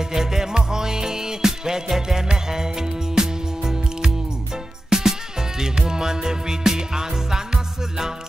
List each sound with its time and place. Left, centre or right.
0.1 s music: centre